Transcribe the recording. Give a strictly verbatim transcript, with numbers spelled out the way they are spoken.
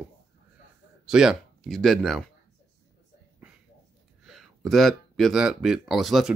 So yeah, he's dead now. With that, with that, all that's left.